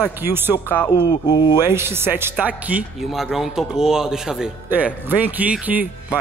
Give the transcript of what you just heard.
Aqui, o seu carro, o RX-7 tá aqui. E o Magrão topou, deixa eu ver. É, vem aqui que vai.